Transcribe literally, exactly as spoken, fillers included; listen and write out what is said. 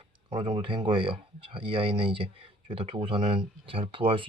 어느 정도 된 거예요. 자, 이 아이는 이제 저기다 두고서는 잘 부화할 수.